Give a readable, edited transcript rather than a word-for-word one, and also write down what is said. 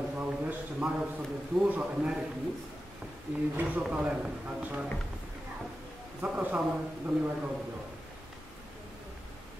Uwierzcie, mają w sobie dużo energii i dużo talentu, także zapraszamy do miłego odbioru.